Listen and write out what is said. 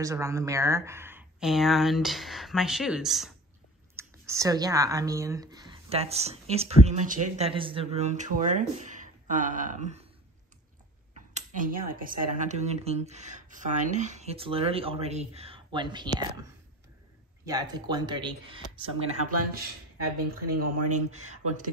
Around the mirror and my shoes. So yeah, I mean, that's is pretty much it. That is the room tour. And yeah, like I said, I'm not doing anything fun. It's literally already 1 p.m. Yeah, it's like 1:30. So I'm gonna have lunch. I've been cleaning all morning. I went to the